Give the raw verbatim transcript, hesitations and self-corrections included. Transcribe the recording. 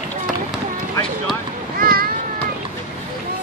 Hi, Scott.